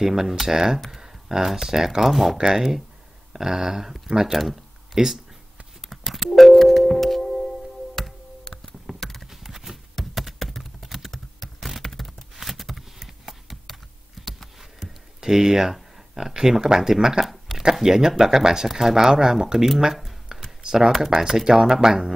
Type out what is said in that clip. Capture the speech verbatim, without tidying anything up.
Thì mình sẽ à, sẽ có một cái à, ma trận X. Thì à, khi mà các bạn tìm max á, cách dễ nhất là các bạn sẽ khai báo ra một cái biến max, sau đó các bạn sẽ cho nó bằng.